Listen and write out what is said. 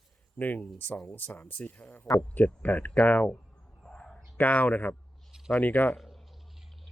1 2 3 4 5 6 7 8 9 9นะครับ ตอนนี้ก็